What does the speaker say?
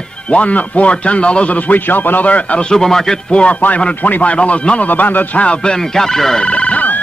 One for $10 at a sweet shop, another at a supermarket for $525. None of the bandits have been captured.